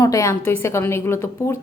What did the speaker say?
ওটাই আনতে হইছে, কারণ এগুলো তো।